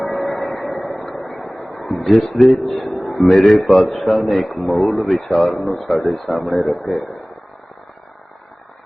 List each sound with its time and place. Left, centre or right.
0.0 s a sound: centre
2.5 s a man's voice: centre
3.3 s a man's voice: centre
3.6 s a man's voice: centre